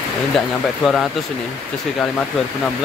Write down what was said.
Ini tidak nyampe 200 ini. Jazz GK5 2016.